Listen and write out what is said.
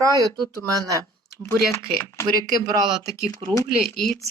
Тут у мене буряки. Буряки брала такі круглі, і